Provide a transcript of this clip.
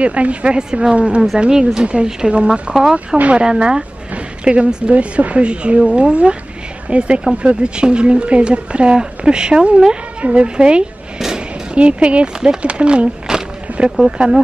A gente vai receber uns amigos, então a gente pegou uma coca, um guaraná, pegamos dois sucos de uva. Esse daqui é um produtinho de limpeza pro chão, né? Que eu levei. E peguei esse daqui também, que é pra colocar no